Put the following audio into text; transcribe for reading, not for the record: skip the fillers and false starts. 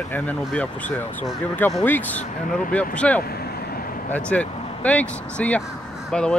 And then we'll be up for sale. So give it a couple weeks and it'll be up for sale. That's it. Thanks. See ya. By the way,